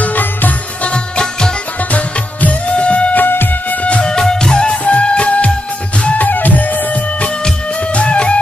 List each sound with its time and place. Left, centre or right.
0.0 s music: left
0.8 s music: left
1.8 s music: left
3.2 s music: left
3.7 s music: left
4.1 s music: centre
6.1 s music: left